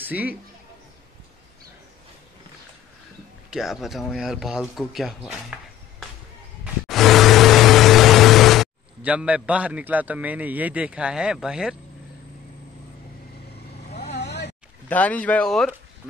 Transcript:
सी क्या बताऊं यार, बाल को क्या हुआ है। जब मैं बाहर निकला तो मैंने ये देखा है बाहर दानिश भाई और।